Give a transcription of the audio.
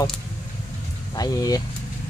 Tại vì.